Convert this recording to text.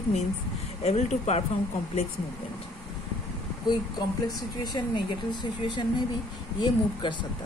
Means able to perform complex movement. कोई complex situation में, जटिल सिचुएशन में भी ये मूव कर सकता।